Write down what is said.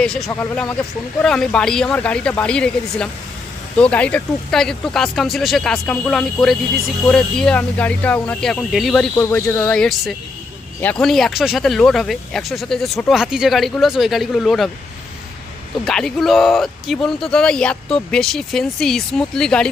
এসে সকালবেলা আমাকে ফোন করে, আমি আমার গাড়িটা বাড়ি রেখে দিয়েছিলাম। তো গাড়িটা টুকটাক একটু কাজকাম ছিল, সে কাজকামগুলো আমি করে দিয়ে দিয়েছি। করে দিয়ে আমি গাড়িটা ওনাকে এখন ডেলিভারি করবো। এই যে দাদা এসছে, এখনই 100-র সাথে লোড হবে। 100-র সাথে যে ছোটো হাতি যে গাড়িগুলো আছে ওই গাড়িগুলো লোড হবে। তো গাড়িগুলো কি বলুন তো দাদা, এত বেশি ফেন্সি স্মুথলি গাড়ি।